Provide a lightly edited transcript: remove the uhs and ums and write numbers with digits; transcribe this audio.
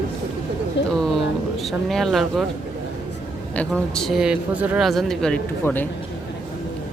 তো সামনে আল্লাহর ঘর। এখন হচ্ছে ফজরের আজান দিবার একটু পরে।